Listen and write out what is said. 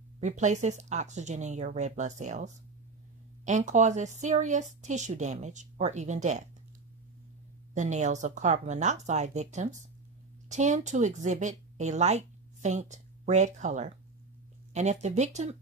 replaces oxygen in your red blood cells and causes serious tissue damage or even death. The nails of carbon monoxide victims tend to exhibit a light, faint red color, and if the victim